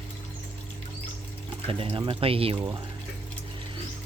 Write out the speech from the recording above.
แสดงว่าไม่ค่อยหิว